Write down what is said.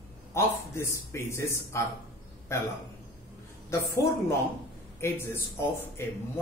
Of these pages are parallel. The four long edges of a